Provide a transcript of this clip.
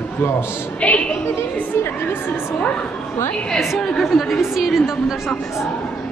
Glass. We didn't see that. Did we see the sword? What? The sword of Gryffindor. Did we see it in Dumbledore's office?